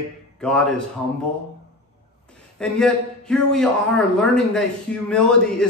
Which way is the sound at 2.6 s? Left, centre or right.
Centre.